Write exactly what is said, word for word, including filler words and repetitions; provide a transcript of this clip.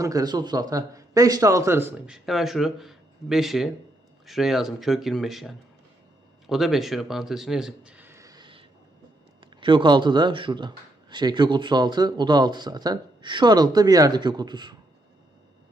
Karesi otuz altı. Heh. beş ile altı arasındaymış. Hemen şunu beşi şuraya yazdım. Kök yirmi beş yani. O da beş, şöyle parantez içinde yazayım. Kök altı da şurada. Şey kök otuz altı, o da altı zaten. Şu aralıkta bir yerde kök otuz.